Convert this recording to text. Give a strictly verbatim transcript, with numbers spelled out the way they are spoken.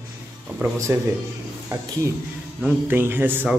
Ó, pra você ver. Aqui não tem ressalto.